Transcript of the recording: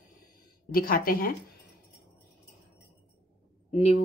दिखाते हैं। नींबू।